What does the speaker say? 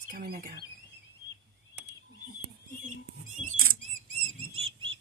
Coming again.